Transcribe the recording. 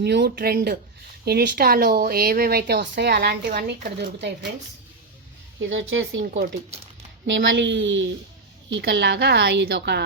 New trend ఇన్స్టాలో ఏవేవైతే వస్తాయో అలాంటివన్నీ ఇక్కడ దొరుకుతాయి ఫ్రెండ్స్. ఇది వచ్చేసి ఇంకోటి నెమలి ఈకల్లాగా ఇది ఒక.